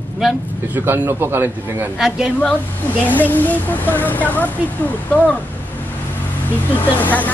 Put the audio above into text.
Nen Disukani napa kaliyan jenengan? Nggih mau nggih ning niku cara-cara pitutur. Pitutur.